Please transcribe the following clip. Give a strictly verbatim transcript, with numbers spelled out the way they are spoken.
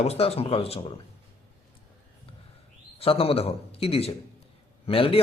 ব্যবস্থা সম্পর্কে আলোচনা করো। সাত নম্বর দেখো কি দিয়েছে, ম্যালেরিয়া।